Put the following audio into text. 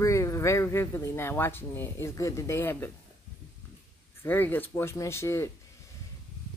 Very, very vividly now watching it. It's good that they have very good sportsmanship.